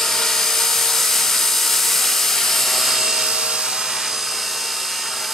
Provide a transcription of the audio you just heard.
(no speech)